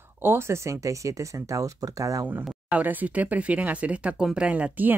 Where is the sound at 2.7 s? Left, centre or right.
Right.